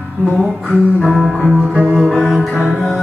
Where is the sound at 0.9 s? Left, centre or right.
Centre.